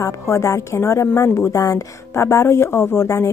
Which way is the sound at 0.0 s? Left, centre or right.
Left.